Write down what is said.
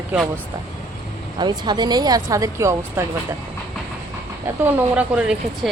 কি অবস্থা, আমি ছাদে নেই আর ছাদের কি অবস্থা একবার দেখো, এত নোংরা করে রেখেছে।